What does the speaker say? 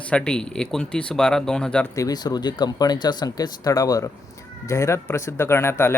साठी 29/12/2023 रोजी कंपनीच्या संकेतस्थळावर जाहिरात प्रसिद्ध करण्यात आल्या.